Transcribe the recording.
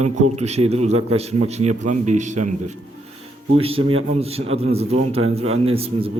Korktuğu şeyleri uzaklaştırmak için yapılan bir işlemdir. Bu işlemi yapmamız için adınızı, doğum tarihinizi ve anne isminizi.